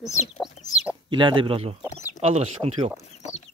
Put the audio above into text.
İleride biraz o. Alırız, sıkıntı yok.